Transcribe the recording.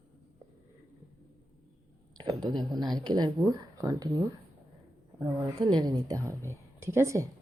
তো দেখো নারকেল আর গুড় কন্টিনিউ অনবরত নেড়ে নিতে হবে, ঠিক আছে?